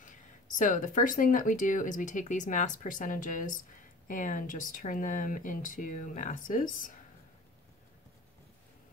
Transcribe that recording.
So the first thing that we do is we take these mass percentages and just turn them into masses.